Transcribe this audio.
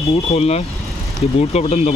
Boot खोलना है, ये बूट का बटन।